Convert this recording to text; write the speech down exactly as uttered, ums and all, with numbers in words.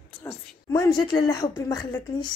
صافي. المهم جات لاله حبي ما خلاتنيش.